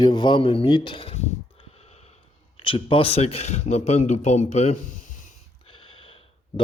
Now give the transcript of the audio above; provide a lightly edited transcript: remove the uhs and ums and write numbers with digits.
Wamy MIT, czy pasek napędu pompy.